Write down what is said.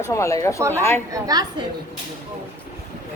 Rasmalai, rasmalai. গাছে।